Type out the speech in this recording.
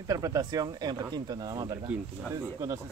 Interpretación en requinto nada más, ¿verdad? Requinto, nada más.